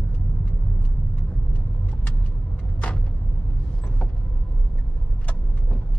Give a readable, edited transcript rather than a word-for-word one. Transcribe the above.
(no speech)